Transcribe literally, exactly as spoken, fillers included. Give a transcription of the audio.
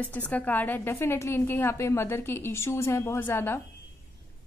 Justice का card है, definitely इनके यहाँ पे मदर के इश्यूज हैं बहुत ज्यादा।